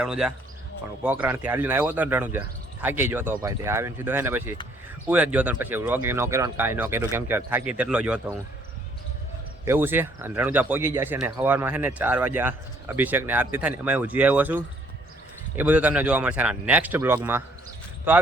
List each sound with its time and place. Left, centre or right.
0.0 s speech: centre
9.6 s speech: centre